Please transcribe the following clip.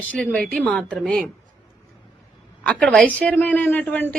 Special invitee మాత్రమే. అక్కడ vice chairman అయినటువంటి